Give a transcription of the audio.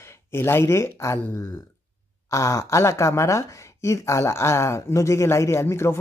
El aire a la cámara y no llegue el aire al micrófono.